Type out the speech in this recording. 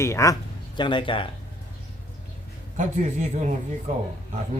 อ่ะจังไดกะ คันซื้อ40 6 49 50